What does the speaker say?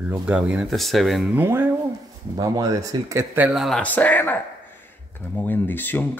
Los gabinetes se ven nuevos. Vamos a decir que esta es la alacena. Clamo bendición.